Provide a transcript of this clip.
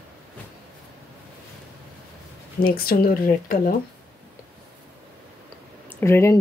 Next வந்து ஒரு red colour, red and.